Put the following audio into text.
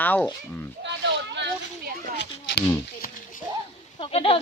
า กระโดดมาเปียก เขากระโดด